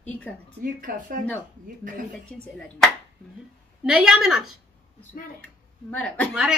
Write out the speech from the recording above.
ይከፈት። ይከፈት። ነው። እመቤታችን ስዕል አድኖ። ነያ ምን አልሽ? ማርያም። ማርያም።